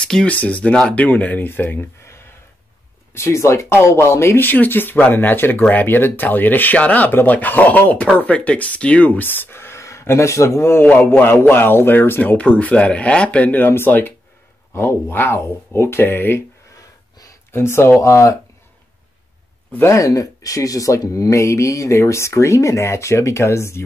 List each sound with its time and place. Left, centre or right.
0.0 s speech: centre; by 2.2 s left
3.2 s speech: left
4.4 s speech: left
11.1 s speech: left
14.7 s speech: left
17.5 s speech: left
19.9 s speech: left